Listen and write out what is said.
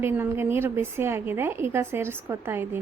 ನನಗೆ ನೀರು ಬಿಸಿಯಾಗಿದೆ, ಈಗ ಸೇರಿಸ್ಕೊತಾ ಇದ್ದೀನಿ.